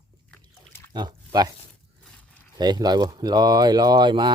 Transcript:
เอาไป ใส่ลอยบ่ ลอย ลอยมา